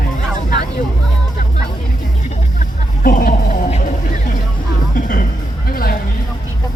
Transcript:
โอ้โห ไม่เป็นไรวันนี้